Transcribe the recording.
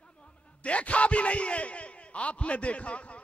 देखा भी नहीं है, आपने देखा।